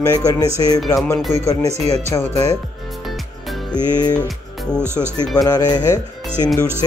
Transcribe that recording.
मैं करने से, ब्राह्मण कोई करने से ही अच्छा होता है। ये वो स्वस्तिक बना रहे हैं सिंदूर से।